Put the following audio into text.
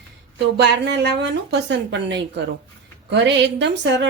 તો બહારના લાવવાનું પસંદ પણ નહીં કરો. ઘરે એકદમ સરળ.